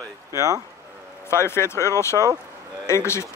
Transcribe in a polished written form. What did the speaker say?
Ja? €45 of zo? Nee, inclusief.